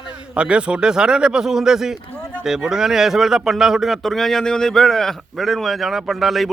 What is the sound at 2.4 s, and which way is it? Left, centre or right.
A man's voice, centre.